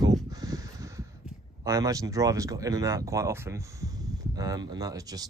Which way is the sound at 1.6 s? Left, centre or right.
Centre.